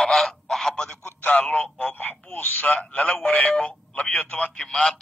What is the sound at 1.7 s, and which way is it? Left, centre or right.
Speech, left.